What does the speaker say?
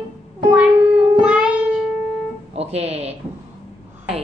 หวั่นไหว โอเค